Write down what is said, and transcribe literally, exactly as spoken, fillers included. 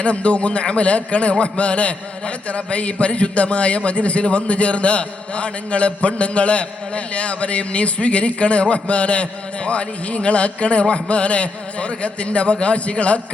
തൂങ്ങുന്ന അമലാക്കണേ റഹ്മാനെ. പടച്ച റബ്ബേ, ഈ പരിശുദ്ധമായ മജ്ലിസിൽ വന്നു ചേർന്ന ആണുങ്ങളെ പെണ്ണുങ്ങളെ എല്ലാവരെയും നീ സ്വീകരിക്കണേ റഹ്മാനെ, സ്വാലിഹീങ്ങളാക്കണേ റഹ്മാനെ, സ്വർഗത്തിന്റെ അവകാശികളാക്ക.